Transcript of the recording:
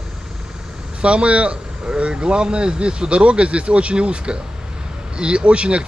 Самое главное здесь, что дорога здесь очень узкая и очень